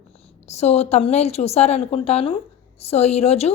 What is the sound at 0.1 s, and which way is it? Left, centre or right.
A woman's voice, left.